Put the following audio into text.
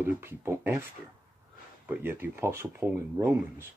Other people after. But yet the Apostle Paul in Romans